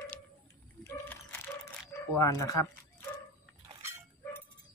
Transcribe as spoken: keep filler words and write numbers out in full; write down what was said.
กวนนะครับ